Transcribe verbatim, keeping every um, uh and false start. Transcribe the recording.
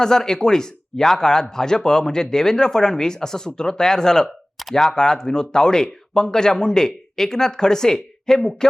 हजार एकोणीस या काळात भाजप म्हणजे देवेंद्र फडणवीस असं सूत्र तयार झालं. या काळात विनोद तावडे, पंकजा मुंडे, एकनाथ खडसे हे मुख्य.